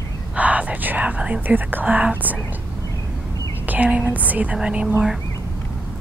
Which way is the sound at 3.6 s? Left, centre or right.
Right.